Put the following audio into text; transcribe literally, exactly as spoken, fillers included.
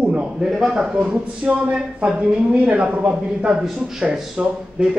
Uno, l'elevata corruzione fa diminuire la probabilità di successo dei